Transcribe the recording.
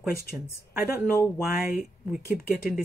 Questions. I don't know why we keep getting this.